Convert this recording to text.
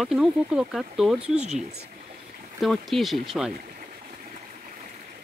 Só que não vou colocar todos os dias. Então aqui, gente, olha.